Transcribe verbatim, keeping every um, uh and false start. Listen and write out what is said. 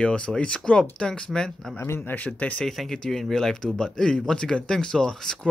So hey Scrub, thanks man. I, I mean, I should say thank you to you in real life too, but hey, once again, thanks uh, Scrub.